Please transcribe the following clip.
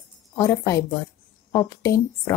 or a fiber obtained from.